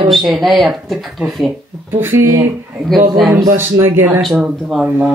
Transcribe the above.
Bir şeyler yaptık Pufi. Pufi babanın başına gelen. Açıldı vallahi.